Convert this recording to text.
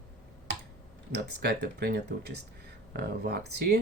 Натискайте "Прийняти участь в акції".